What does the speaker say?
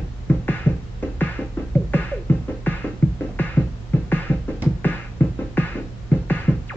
(no speech)